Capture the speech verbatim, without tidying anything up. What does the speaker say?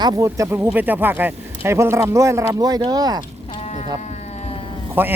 ผู้จะเป็นผู้เป็นเจ้าภาพให้ให้เพิ่นร่ำรวยร่ำรวยเด้อ นี่ครับ ขอแ